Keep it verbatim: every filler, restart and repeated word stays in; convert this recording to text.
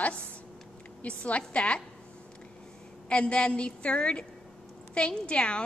You select that, and then the third thing down.